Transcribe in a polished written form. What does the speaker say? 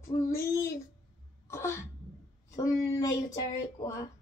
تطليقة ثم يطلقها.